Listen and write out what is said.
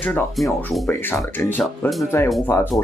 知道妙树被杀的真相。文子再也无法坐。